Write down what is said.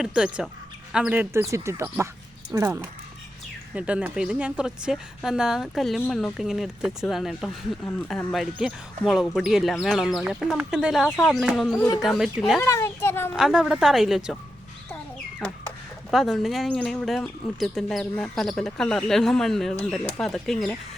എടുത്ത് വെച്ചോ, അവിടെ എടുത്ത് വെച്ചിട്ടിട്ടോ. ബാ ഇവിടെ വന്നോ എന്നിട്ട് വന്നേ. അപ്പോൾ ഇത് ഞാൻ കുറച്ച് എന്താ കല്ലും മണ്ണൊക്കെ ഇങ്ങനെ എടുത്ത് വെച്ചതാണ് കേട്ടോ. അമ്പാടിക്ക് മുളക് പൊടിയെല്ലാം വേണമെന്ന് പറഞ്ഞു. അപ്പം നമുക്കെന്തായാലും ആ സാധനങ്ങളൊന്നും കൊടുക്കാൻ പറ്റില്ല, അതവിടെ തറയിൽ വെച്ചോ. ആ അപ്പോൾ അതുകൊണ്ട് ഞാനിങ്ങനെ ഇവിടെ മുറ്റത്തുണ്ടായിരുന്ന പല പല കളറിലുള്ള മണ്ണുകളുണ്ടല്ലോ, അപ്പോൾ അതൊക്കെ ഇങ്ങനെ